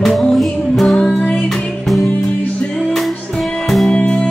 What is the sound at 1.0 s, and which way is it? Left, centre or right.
Music, centre.